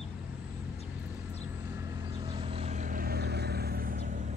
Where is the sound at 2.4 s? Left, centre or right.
Right.